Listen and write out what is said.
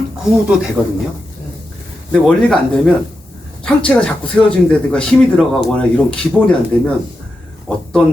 구도 되거든요. 근데 원리가 안 되면 상체가 자꾸 세워진다든가 힘이 들어가거나 이런 기본이 안 되면 어떤